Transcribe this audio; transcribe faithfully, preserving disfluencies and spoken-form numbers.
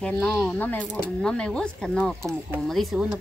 Que no, no me, no me busca, no, como, como dice uno.